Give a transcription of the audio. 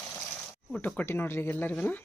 ಊಟಕ್ಕೆ ಕೊಟ್ಟು ನೋಡ್ರಿ ಈಗ ಎಲ್ಲರಿಗೂ.